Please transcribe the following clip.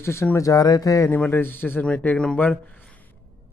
Registration में जा रहे थे। एनिमल रजिस्ट्रेशन में टैग नंबर।